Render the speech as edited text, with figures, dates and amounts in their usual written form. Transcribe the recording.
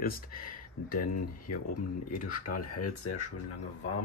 Ist, denn hier oben Edelstahl hält sehr schön lange warm.